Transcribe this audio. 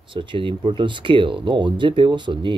Such an important skill. 너 언제 배웠었니?